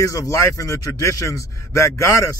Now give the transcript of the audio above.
Of life and the traditions that got us.